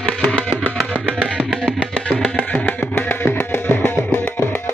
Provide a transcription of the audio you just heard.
(no speech)